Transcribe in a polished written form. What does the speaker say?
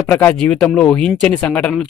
ప్రకాష్ జీవితంలో ఊహించని సంఘటనలు.